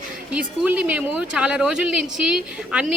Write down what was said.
ఈ స్కూల్ని మేము చాలా రోజుల నుంచి అన్ని